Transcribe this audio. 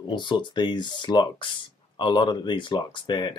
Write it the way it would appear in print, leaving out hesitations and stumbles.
All sorts of these locks, a lot of these locks that